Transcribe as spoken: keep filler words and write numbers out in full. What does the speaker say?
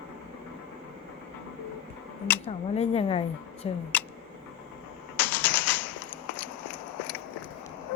อันนี้ถามว่าเล่นยังไง เชิญ